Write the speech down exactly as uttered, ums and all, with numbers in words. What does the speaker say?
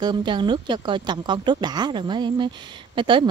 Cơm cho nước cho chồng con trước đã rồi mới mới mới tới.